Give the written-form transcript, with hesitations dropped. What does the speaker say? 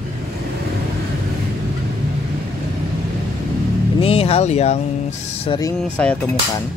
Ini hal yang sering saya temukan.